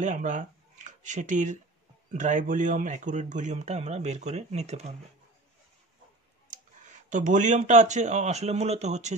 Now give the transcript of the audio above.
আমরা সেটির dry volume, accurate ভলিউমটা আমরা বের করে নিতে পারবো। তো ভলিউমটা আছে আসলে মূলত হচ্ছে।